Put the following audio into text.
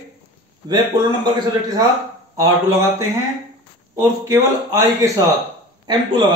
व plural number के subject के साथ R2 लगाते हैं और केवल आई के साथ M2 लगाते।